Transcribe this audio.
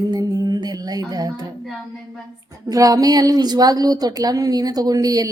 ನಿಂದೆಲ್ಲ ಇದಾತ. ಡ್ರಾಮೆ ಅಲ್ಲಿ ನಿಜವಾಗ್ಲೂ ತೊಟ್ಲಾನು ನೀನೇ ತಗೊಂಡು.